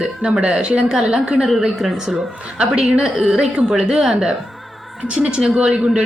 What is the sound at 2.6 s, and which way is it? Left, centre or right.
Speech, right.